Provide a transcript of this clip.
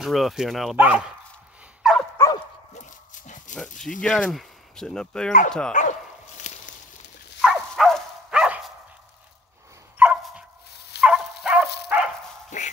Rough here in Alabama. But she got him sitting up there on the top.